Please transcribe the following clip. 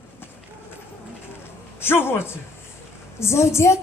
Чого це? Завдяки.